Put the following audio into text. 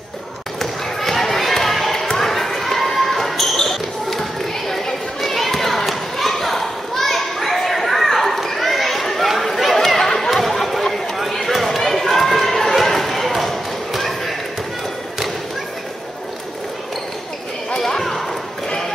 All right.